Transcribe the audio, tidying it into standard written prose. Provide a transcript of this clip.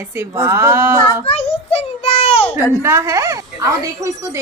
ऐसे वाह, ठंडा है। आओ देखो इसको।